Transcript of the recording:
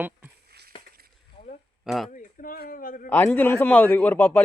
5 நிமிஷம் ஆகுது ஒரு பப்பாளி.